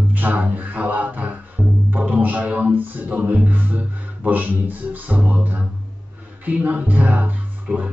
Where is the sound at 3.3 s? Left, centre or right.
Right.